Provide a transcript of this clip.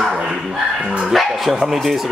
Already. This session, how many days?